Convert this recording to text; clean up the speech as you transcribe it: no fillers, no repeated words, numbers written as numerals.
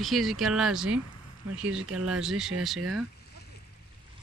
Αρχίζει και αλλάζει. Αρχίζει και αλλάζει σιγά σιγά.